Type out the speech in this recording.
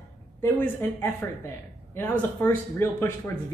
There was an effort there. And that was the first real push towards